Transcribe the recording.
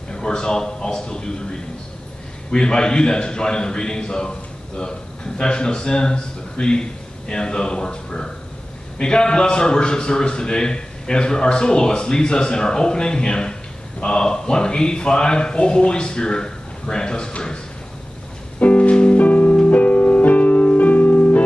And of course, I'll still do the readings. We invite you then to join in the readings of the Confession of Sins, the Creed, and the Lord's Prayer. May God bless our worship service today as our soloist leads us in our opening hymn, 185, O Holy Spirit, Grant Us Grace.